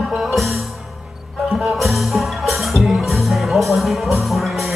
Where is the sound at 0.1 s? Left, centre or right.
Centre.